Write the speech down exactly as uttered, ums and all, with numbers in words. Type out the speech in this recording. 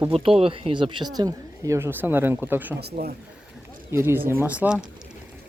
Побутових і запчастин є вже все на ринку, так що Масла. І різні масла.